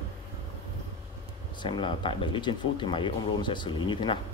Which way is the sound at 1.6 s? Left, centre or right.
Left.